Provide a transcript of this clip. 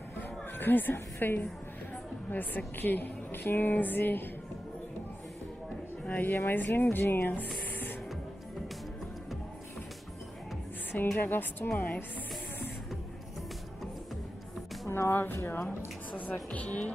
Coisa feia. Essa aqui, 15. Aí é mais lindinhas. Sim, já gosto mais. 9, ó. Essas aqui.